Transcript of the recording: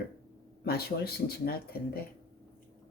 맛이 훨씬 진할 텐데.